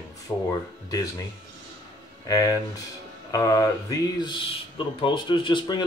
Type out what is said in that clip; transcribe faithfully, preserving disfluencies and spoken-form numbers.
For Disney. And uh, these little posters just bring a